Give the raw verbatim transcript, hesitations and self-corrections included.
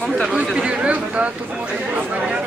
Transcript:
Перерыв, да, тут можно было подняться.